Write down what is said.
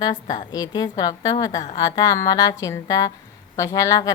असतात, येथेच प्राप्त होतात. आता आम्हाला चिंता कशाला?